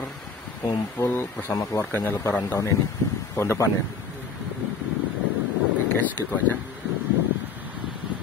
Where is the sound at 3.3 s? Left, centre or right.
Left.